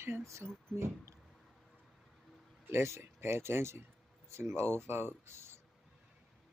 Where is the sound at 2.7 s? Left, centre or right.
Right.